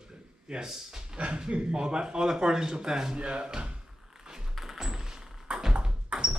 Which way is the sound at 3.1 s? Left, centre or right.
Right.